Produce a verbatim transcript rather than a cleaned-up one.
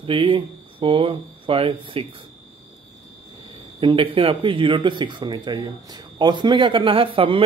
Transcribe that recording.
Three four five six, indexing आपकी zero to six होनी चाहिए। और उसमें क्या करना है, सब में।